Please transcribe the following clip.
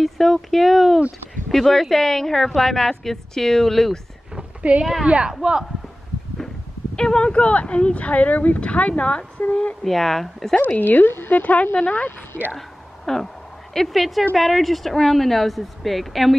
She's so cute. People are saying her fly mask is too loose. Big? Yeah, well, it won't go any tighter. We've tied knots in it. Yeah. Is that what you used that tied the knots? Yeah. Oh. It fits her better just around the nose. It's big. And we